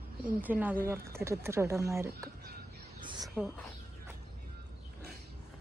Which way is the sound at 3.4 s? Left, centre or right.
Centre.